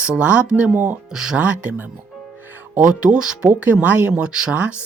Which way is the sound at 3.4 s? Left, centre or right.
Right.